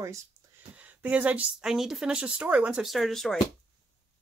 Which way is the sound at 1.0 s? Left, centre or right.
Right.